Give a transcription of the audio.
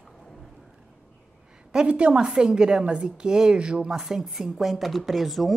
Deve ter umas 100 gramas de queijo, umas 150 de presunto.